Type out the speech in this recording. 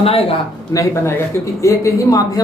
बनाएगा? नहीं बनाएगा, क्योंकि एक ही माध्यम।